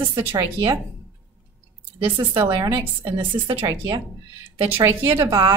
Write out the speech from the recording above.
This is the trachea. This is the larynx, and this is the trachea. The trachea divides.